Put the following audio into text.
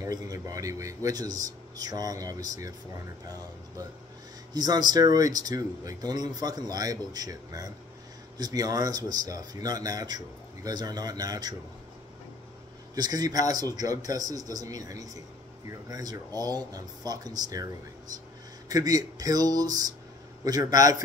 More than their body weight, which is strong, obviously, at 400 pounds. But he's on steroids too. Like, don't even fucking lie about shit, man. Just be honest with stuff. You're not natural. You guys are not natural. Just because you pass those drug tests doesn't mean anything. You guys are all on fucking steroids. Could be pills, which are bad for